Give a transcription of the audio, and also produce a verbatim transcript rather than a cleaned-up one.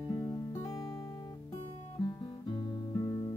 (no speech)